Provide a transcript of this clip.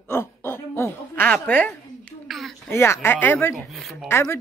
Oh. Aap, hè? Ja, en we